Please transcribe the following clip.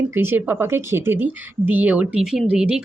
ক্রিসের পাপাকে খেতে দিই, দিয়ে ও টিফিন রেডি।